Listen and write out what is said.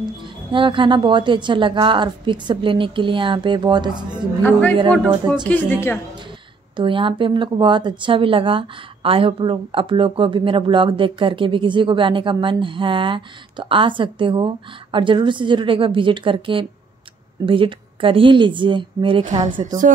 यहाँ का खाना बहुत ही अच्छा लगा और पिक सब लेने के लिए यहाँ पे बहुत अच्छे से व्यू वगैरह भी बहुत अच्छे से हैं। तो यहाँ पे हम लोग को बहुत अच्छा भी लगा। I hope आप लोग को भी मेरा ब्लॉग देख करके भी किसी को भी आने का मन है तो आ सकते हो और ज़रूर से ज़रूर एक बार विजिट कर ही लीजिए मेरे ख्याल से तो।